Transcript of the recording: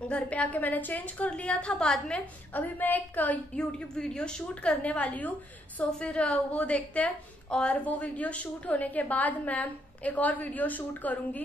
घर पे आके मैंने चेंज कर लिया था बाद में। अभी मैं एक YouTube video shoot करने वाली हूँ, सो फिर वो देखते हैं और वो वीडियो शूट होने के बाद मैं एक और वीडियो शूट करूँगी।